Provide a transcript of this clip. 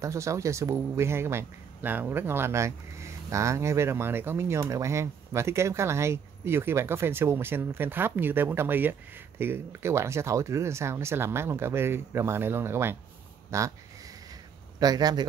866 cho CPU V2 các bạn, là rất ngon lành rồi. Đó, ngay VRM này có miếng nhôm này các bạn ha, và thiết kế cũng khá là hay. Ví dụ khi bạn có fan CPU mà fan tháp như T400i á, thì cái quạt nó sẽ thổi từ trước đến sau, nó sẽ làm mát luôn cả VRM này luôn nè các bạn. Đó. Rồi RAM thì.